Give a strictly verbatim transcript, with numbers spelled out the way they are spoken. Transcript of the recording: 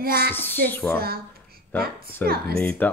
That's a swap. That's, That's a need that.